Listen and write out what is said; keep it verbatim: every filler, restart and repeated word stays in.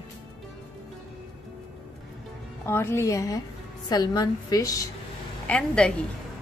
और लिया है Salman fish and दही।